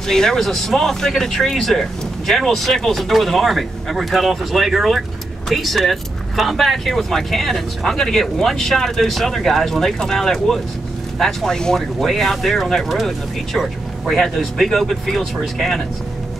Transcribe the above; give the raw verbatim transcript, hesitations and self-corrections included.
See, there was a small thicket of trees there. General Sickles of the Northern Army, remember we cut off his leg earlier? He said, if I'm back here with my cannons, I'm gonna get one shot at those Southern guys when they come out of that woods. That's why he wanted way out there on that road in the peach orchard, where he had those big open fields for his cannons.